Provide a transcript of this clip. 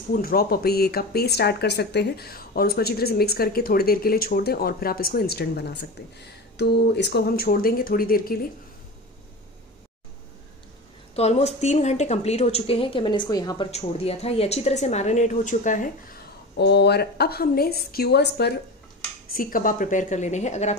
Spoon raw पपैये का paste add कर सकते हैं और उसको अच्छी तरह से मिक्स करके थोड़ी देर के लिए छोड़ दें और फिर आप इसको इंस्टेंट बना सकते हैं। तो इसको हम छोड़ देंगे थोड़ी देर के लिए। तो ऑलमोस्ट 3 घंटे कंप्लीट हो चुके हैं कि मैंने इसको यहाँ पर छोड़ दिया था। ये अच्छी तरह से मैरिनेट हो चुका है और अब हमने स्क्यूअर्स पर सीख कबाब प्रिपेयर कर लेने हैं। अगर आप